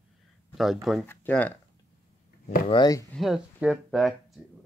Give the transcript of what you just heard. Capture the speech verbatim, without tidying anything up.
Tide Point down. Anyway, let's get back to it.